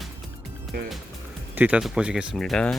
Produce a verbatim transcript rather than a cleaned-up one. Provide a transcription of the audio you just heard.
뒷좌석 보시겠습니다.